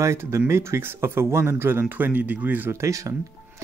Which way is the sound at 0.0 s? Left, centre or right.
Right.